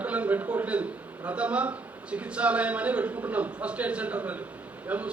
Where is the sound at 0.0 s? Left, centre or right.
Centre.